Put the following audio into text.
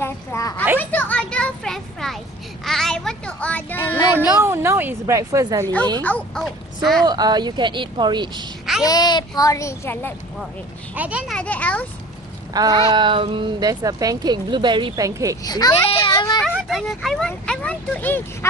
French fries. I want to order French fries. I want to order. No, now is breakfast, darling. Oh. So you can eat porridge. Yeah, porridge. I like porridge. And then other else? There's a pancake, blueberry pancake. I want to eat.